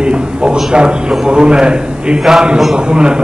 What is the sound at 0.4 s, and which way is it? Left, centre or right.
A man's voice, right.